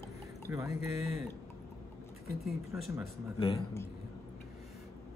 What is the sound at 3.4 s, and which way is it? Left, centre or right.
Speech, centre.